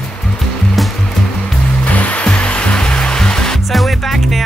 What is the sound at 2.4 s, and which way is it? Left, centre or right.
Music, left.